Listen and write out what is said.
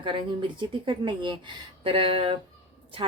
कारण ही मिरची तिखट नाही आहे. तर छान.